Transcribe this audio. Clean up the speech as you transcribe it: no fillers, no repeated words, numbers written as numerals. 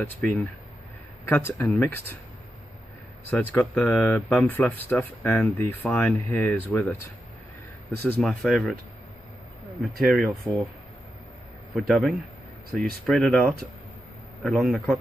It's been cut and mixed, so it's got the bum fluff stuff and the fine hairs with it. This is my favorite material for dubbing. So you spread it out along the cotton.